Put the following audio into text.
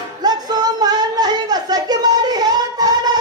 ಲಕ್ಷ್ಮಣ ಹಿಂಗ ಸಖಿ ಮಾಡಿ ಹೇಳ್ತಾನ.